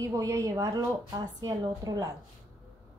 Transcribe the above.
Y voy a llevarlo hacia el otro lado.